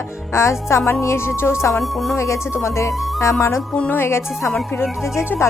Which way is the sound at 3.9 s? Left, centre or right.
Left.